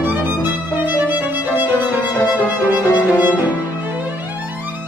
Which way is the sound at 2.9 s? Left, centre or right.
Right.